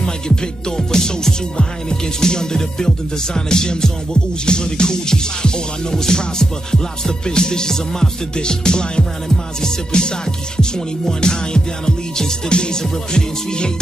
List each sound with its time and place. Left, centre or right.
0.0 s music: centre